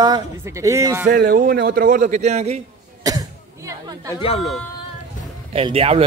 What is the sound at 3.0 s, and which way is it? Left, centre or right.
Cough, centre.